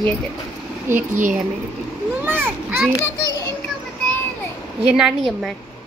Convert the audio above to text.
ये देखो, एक ये है मेरे लिए। जी। तो इनका बताया नहीं। ये नानी अम्मा है।